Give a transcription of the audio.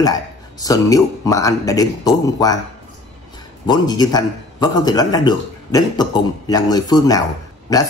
Lại sơn miếu mà anh đã đến tối hôm qua. Vốn dĩ Dương Thanh vẫn không thể đoán ra được đến tột cùng là người phương nào đã.